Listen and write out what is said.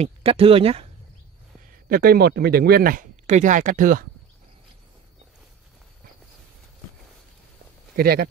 Cắt thưa nhé. Cây một mình để nguyên này, cây thứ hai cắt thưa. Cây thứ hai cắt.